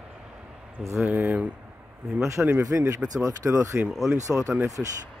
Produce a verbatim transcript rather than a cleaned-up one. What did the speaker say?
וממה שאני מבין, יש בעצם רק שתי דרכים, או למסור את הנפש.